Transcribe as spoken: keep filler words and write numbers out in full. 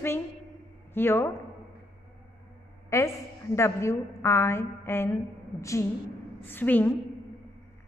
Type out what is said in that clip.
Swing here, S W I N G, swing.